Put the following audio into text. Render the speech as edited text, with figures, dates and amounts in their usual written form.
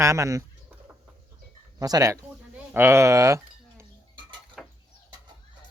มัน มาแสดง เออ แม่น